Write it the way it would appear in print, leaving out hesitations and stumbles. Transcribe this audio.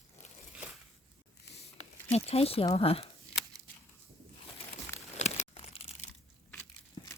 เห็ดไข่เขียวค่ะ